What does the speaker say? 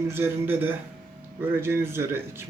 Üzerinde de göreceğiniz üzere.